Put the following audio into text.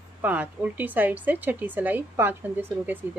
5। उल्टी साइड से छठी सिलाई, 5 फंदे शुरू के सीधे।